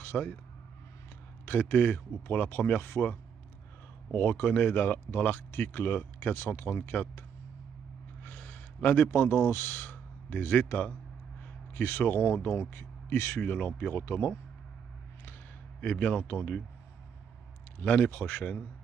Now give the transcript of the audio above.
Versailles, traité où pour la première fois on reconnaît dans l'article 434 l'indépendance des États qui seront donc issus de l'Empire ottoman, et bien entendu, l'année prochaine,